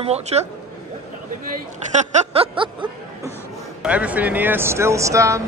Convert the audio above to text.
Watcher? That'll be me. Everything in here still stands.